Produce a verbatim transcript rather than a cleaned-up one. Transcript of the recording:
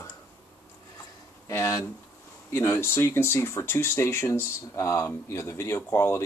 And you know, so you can see for two stations, um, you know, the video quality.